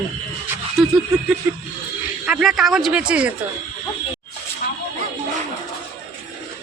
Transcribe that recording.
আপনার কাগজ বেঁচে যেত।